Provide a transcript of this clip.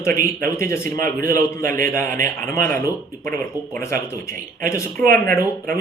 Raviteja cinema విడుదలవుతుందా లేదా అనే అనుమానాలు ఇప్పటి వరకు కొనసాగుతూ వచ్చాయి. అయితే శుక్రవారం నాడు రవి